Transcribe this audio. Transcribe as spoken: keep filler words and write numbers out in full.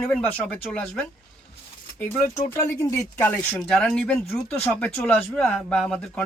নেবেন বা শপে চলে আসবেন। এগুলো টোটালি কিন্তু ঈদ কালেকশন। যারা নেবেন দ্রুত শপে চলে আসবে বা আমাদের।